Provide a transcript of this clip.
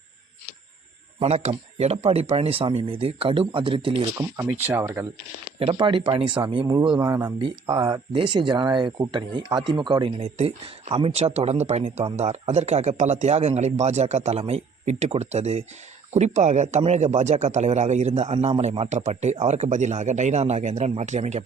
வணக்கம். எடப்பாடி பழனிசாமி மீது கடும் அதிருப்தியில் இருக்கும் அமித்ஷா அவர்கள். எடப்பாடி பழனிசாமியை முழுவதுமாக நம்பி தேசிய ஜனநாயக கூட்டணியை அதிமுகவுடன் இணைத்து அமித்ஷா தொடர்ந்து பயணித்து வந்தார். அதற்காக பல தியாகங்களை பாஜக தலைமை விட்டு கொடுத்தது. குறிப்பாக தமிழக பாஜக தலைவராக இருந்த அண்ணாமலை மாற்றப்பட்டு அவருக்கு பதிலாக நயினார் நாகேந்திரன் மாற்றியமைக்கப்பட்டார்.